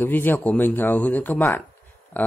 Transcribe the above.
Cái video của mình hướng dẫn các bạn.